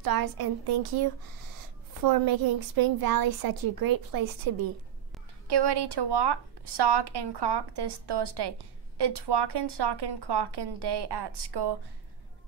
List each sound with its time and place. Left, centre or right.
0.0 s a woman's voice: right
5.5 s speech: right